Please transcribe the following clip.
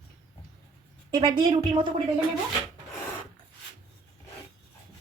এবার দিয়ে রুটির মতো করে বেলে নেব।